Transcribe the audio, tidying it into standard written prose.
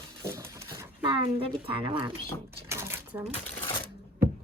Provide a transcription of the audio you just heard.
Ben de bir tane varmış. Şöyle çıkarttım.